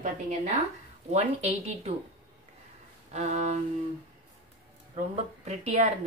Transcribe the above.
பார்த்தீங்கன்னா 182. ரொம்ப ப்ரிட்டியாக இருந்தது.